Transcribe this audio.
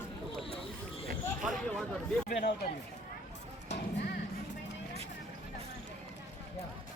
બેન આવતા રહ્યો.